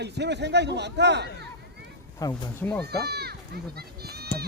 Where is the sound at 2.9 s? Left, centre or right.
Right.